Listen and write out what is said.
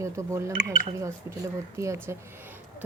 যেহেতু বললাম শাশুড়ি হসপিটালে ভর্তি আছে। তো।